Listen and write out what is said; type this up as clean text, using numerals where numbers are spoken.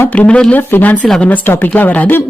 ப்ரிலிமினரில financial awareness டாபிக்லாம் வராது.